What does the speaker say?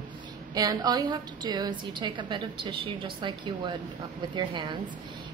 And all you have to do is you take a bit of tissue just like you would with your hands,